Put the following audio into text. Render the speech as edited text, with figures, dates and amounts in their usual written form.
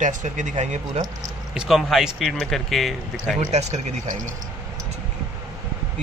Test करके दिखाएंगे पूरा। इसको हम हाई स्पीड में करके दिखाएंगे। टेस्ट करके दिखाएंगे। ठीक है।